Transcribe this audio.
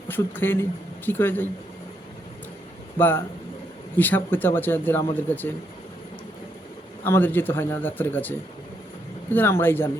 ওষুধ খেয়ে নিই, ঠিক হয়ে যাই। বা হিসাব কিতাব আছে এদের আমাদের কাছে, আমাদের যেতে হয় না ডাক্তারের কাছে, কিন্তু আমরাই জানি।